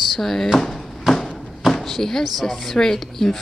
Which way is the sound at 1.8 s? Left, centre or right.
Centre.